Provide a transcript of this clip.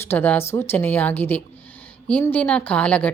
ಅದೃಷ್ಟದ ಸೂಚನೆಯಾಗಿದೆ. ಇಂದಿನ ಕಾಲಘಟ್ಟ.